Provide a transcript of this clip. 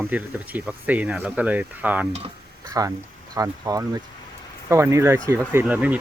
ที่เราจะไปฉีดวัคซีนอ่ะเราก็เลยทานพร้อมเลย ก็วันนี้เลยฉีดวัคซีนเลยไม่มี